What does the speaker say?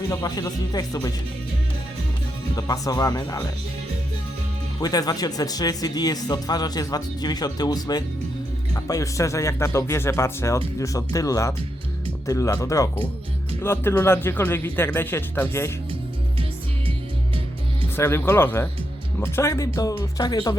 Powinno właśnie do CD tekstu być dopasowane, no ale płyta jest 2003, CD jest, odtwarzacz jest 98. A powiem szczerze, jak na tą wieżę patrzę już od tylu lat, od roku, no od tylu lat gdziekolwiek w internecie, czy tam gdzieś, w srebrnym kolorze, no w czarnym to.